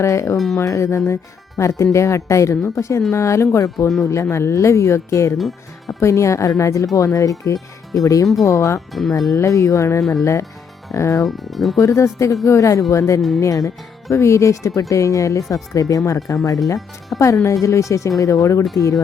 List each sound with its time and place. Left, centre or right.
0.0 s speech: left
4.0 s speech: left
5.4 s speech: centre
6.0 s speech: left
8.9 s speech: centre
9.3 s speech: left
11.3 s speech: centre
11.8 s speech: left